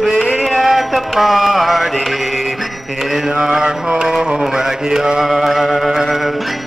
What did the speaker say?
Be at the party in our home backyard.